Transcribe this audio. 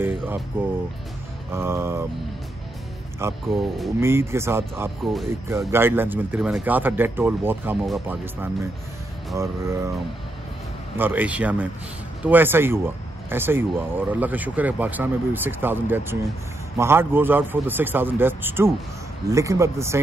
आपको उम्मीद के साथ आपको एक गाइडलाइंस मिलती रही। मैंने कहा था डेथ टोल बहुत कम होगा पाकिस्तान में और एशिया में, तो वो ऐसा ही हुआ, ऐसा ही हुआ। और अल्लाह का शुक्र है, पाकिस्तान में भी 6,000 डेथ्स हुई हैं। My heart goes out for the 6,000 deaths too, लेकिन but the same.